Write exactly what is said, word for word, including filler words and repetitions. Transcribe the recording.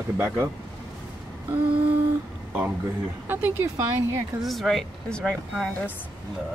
I can back up? Uh, Oh, I'm good here. I think you're fine here because it's right, it's right behind us. Nah.